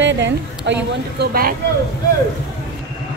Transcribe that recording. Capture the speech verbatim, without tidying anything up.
Then, or you want to go back?